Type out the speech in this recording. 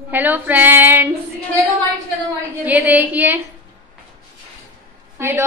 Hello friends, ये देखिए, ये।